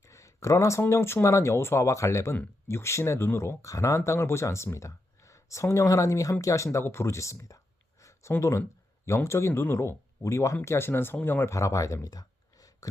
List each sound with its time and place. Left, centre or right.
0.0 s speech: left
11.5 s speech: left
12.0 s a sound: left